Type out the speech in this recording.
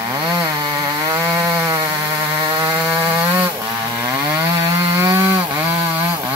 (no speech)